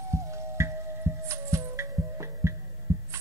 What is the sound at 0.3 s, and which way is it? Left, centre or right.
Music, right.